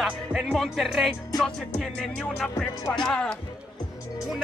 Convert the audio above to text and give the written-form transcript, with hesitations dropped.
En Monterrey no se tiene ni una preparada. Una.